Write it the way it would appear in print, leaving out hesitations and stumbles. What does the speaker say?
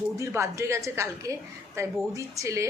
বৌদির বার্থডে গেছে কালকে, তাই বৌদির ছেলে।